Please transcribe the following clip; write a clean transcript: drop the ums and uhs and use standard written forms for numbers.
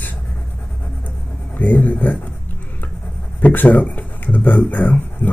See, that picks out the boat now.